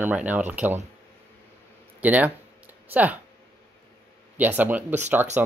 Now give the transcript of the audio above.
Him right now, it'll kill him. You know? So, yes, I went with Starkz on.